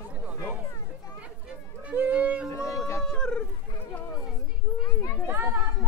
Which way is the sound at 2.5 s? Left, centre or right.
Left.